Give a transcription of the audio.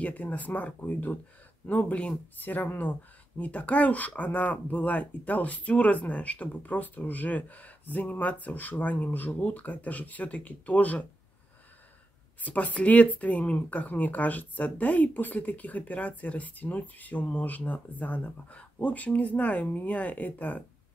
Диеты на смарку идут. Но, блин, все равно не такая уж она была и толстюрозная, чтобы просто уже заниматься ушиванием желудка. Это же все-таки тоже с последствиями, как мне кажется. Да и после таких операций растянуть все можно заново. В общем, не знаю, меня это...